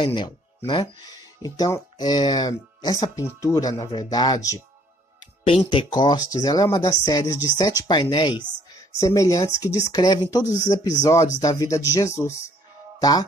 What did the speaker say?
Painel, né? Então, essa pintura, na verdade, Pentecostes, ela é uma das séries de 7 painéis semelhantes que descrevem todos os episódios da vida de Jesus, tá?